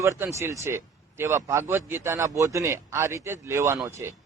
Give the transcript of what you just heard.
પરિવર્તનશીલ છે તેવા ભાગવત ગીતાના બોધને આ રીતે જ લેવાનો છે.